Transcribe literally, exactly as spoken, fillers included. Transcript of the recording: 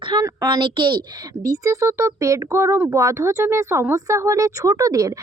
খান অনেকেই। বিশেষত পেট গরম, বদহজমের সমস্যা হলে ছোটদের।